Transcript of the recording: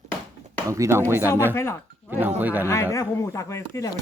บางพี่น้องคุยกันเด้อ พี่น้องคุยกันนะครับ ผมหูจักไปที่แรก